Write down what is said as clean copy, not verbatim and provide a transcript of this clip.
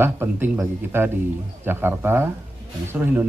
Penting bagi kita di Jakarta dan seluruh Indonesia.